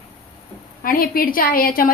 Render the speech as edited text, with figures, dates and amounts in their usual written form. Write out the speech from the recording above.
आणि हे पीठ जे आहे याच्यामध्ये.